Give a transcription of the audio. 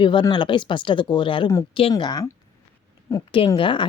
వివరణలపై స్పష్టత కోరారు. ముఖ్యంగా.